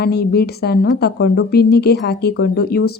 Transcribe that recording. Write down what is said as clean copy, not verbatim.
ನಾನು ಈ ಬೀಡ್ಸನ್ನು ತಕೊಂಡು ಪಿನ್ನಿಗೆ ಹಾಕಿಕೊಂಡು ಯೂಸ್.